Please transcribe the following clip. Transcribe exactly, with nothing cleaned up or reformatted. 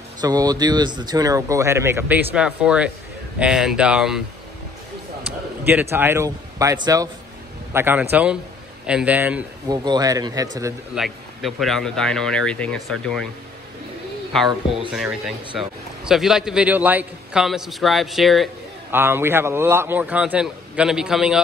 So what we'll do is the tuner will go ahead and make a base map for it and um, get it to idle by itself, like on its own. And then we'll go ahead and head to the, like, they'll put it on the dyno and everything and start doing power pulls and everything. So, so if you like the video, like, comment, subscribe, share it. Um, we have a lot more content gonna be coming up.